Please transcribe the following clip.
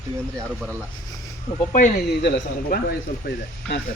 ಅಂದ್ರೆ ಯಾರು ಬರಲ್ಲ. ಪಪ್ಪಾಯ ಇದೆಯಲ್ಲ ಸರ್ ಸ್ವಲ್ಪ? ಪಪ್ಪಾಯಿ ಸ್ವಲ್ಪ ಇದೆ. ಹಾಂ ಸರ್.